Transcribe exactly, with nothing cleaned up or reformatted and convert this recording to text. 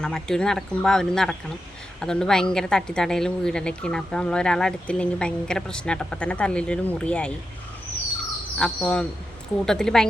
മറ്റൊരു നടക്കുമ്പോൾ അവരും നടക്കണം. അതുകൊണ്ട് ഭയങ്കര തട്ടിത്തടയിലും വീടലൊക്കെയാണ്. അപ്പോൾ നമ്മളൊരാളടുത്തില്ലെങ്കിൽ ഭയങ്കര പ്രശ്നമാണ്. അപ്പം തന്നെ തലയിലൊരു മുറിയായി. അപ്പോൾ കൂട്ടത്തിൽ ഭയങ്കര.